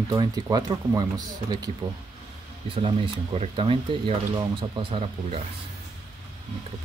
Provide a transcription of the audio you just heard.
24, como vemos, el equipo hizo la medición correctamente y ahora lo vamos a pasar a pulgadas.